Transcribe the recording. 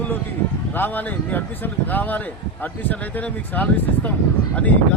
స్కూల్లోకి రావాలి, మీ అడ్మిషన్లు కావాలి, అడ్మిషన్లు అయితేనే మీకు శాలరీస్ ఇస్తాం అని.